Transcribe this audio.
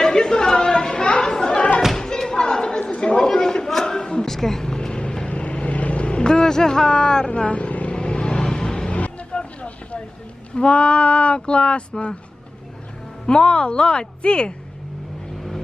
Дуже гарно. Вау, класно. Молодці!